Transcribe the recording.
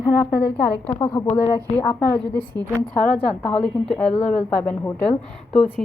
এখানে আপনাদেরকে আরেকটা কথা বলে রাখি, আপনারা যদি সিজন ছাড়া যান তাহলে কিন্তু অ্যাভেলেবেল পাবেন হোটেল। তো।